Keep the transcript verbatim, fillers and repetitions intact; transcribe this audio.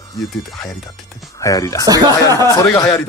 言って言って、流行りだって言って。流行りだ。それが流行りだ。それが流行りだ。